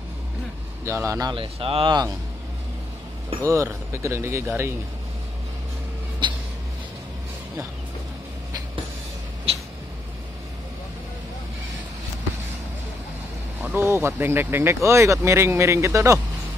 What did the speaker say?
Jalana lesang. Seueur, tapi kedeung deui garing. Ya. Aduh, kuat dengdek-dengdek euy, kuat miring-miring gitu doh.